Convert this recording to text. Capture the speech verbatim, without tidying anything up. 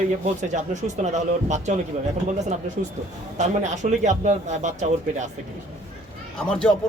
বলছে যে আপনি সুস্থ না, তাহলে ওর বাচ্চা হলো কিভাবে? এখন বলতেছেন আপনি সুস্থ, তার মানে আসলে কি আপনার আহ, বাচ্চা ওর পেটে আছে কি? আমার যে অপর।